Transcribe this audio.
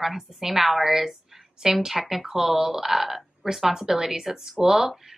Everyone has the same hours, same technical responsibilities at school.